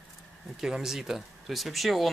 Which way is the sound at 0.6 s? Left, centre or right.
Centre.